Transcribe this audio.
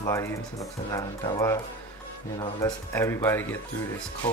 รอยยิ้มสนุกสนาน แต่ว่า let's everybody get through this.